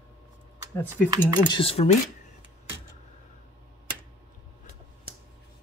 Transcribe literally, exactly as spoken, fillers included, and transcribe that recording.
That's fifteen inches for me.